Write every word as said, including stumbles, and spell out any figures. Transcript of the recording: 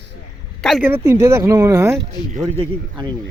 কালকে না তিনটে দেখানো মনে হয়। এই ধরি দেখি আনিনি।